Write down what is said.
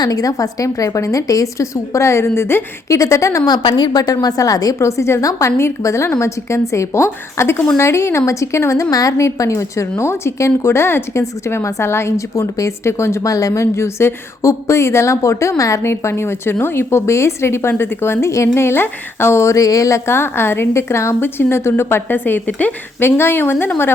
அன்றைக்கி தான் first time try பண்ணியிருந்தேன். டேஸ்ட்டு சூப்பராக இருந்தது. கிட்டத்தட்ட நம்ம பன்னீர் பட்டர் மசாலா அதே ப்ரொசீஜர் தான். பன்னீருக்கு பதிலாக நம்ம சிக்கன் சேர்ப்போம். அதுக்கு முன்னாடி நம்ம சிக்கனை வந்து மேரினேட் பண்ணி வச்சிடணும். சிக்கன் கூட சிக்கன் 65 மசாலா, இஞ்சி பூண்டு பேஸ்ட்டு, கொஞ்சமாக லெமன் ஜூஸு, உப்பு இதெல்லாம் போட்டு மேரினேட் பண்ணி வச்சிடணும். இப்போது பேஸ் ரெடி பண்ணுறதுக்கு வந்து எண்ணெயில் ஒரு ஏலக்காய், 2 கிராம்பு, சின்ன துண்டு பட்டை சேர்த்துட்டு வெங்காயம் வந்து நம்ம